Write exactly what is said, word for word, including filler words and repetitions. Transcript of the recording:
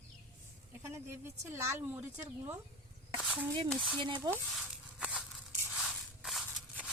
এখানে দিয়ে দিচ্ছি লাল মরিচের গুঁড়ো, একসঙ্গে মিশিয়ে নেব।